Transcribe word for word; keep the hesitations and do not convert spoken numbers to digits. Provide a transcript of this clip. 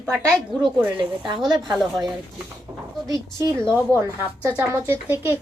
পাটায় গুঁড়ো করে নেবে, তাহলে ভালো হয় আর কি। তো দিচ্ছি লবণ হাফ চা চামচের থেকে।